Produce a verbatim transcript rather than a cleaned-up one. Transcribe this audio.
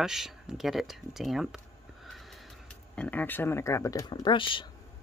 Brush and get it damp. And actually I'm gonna grab a different brush.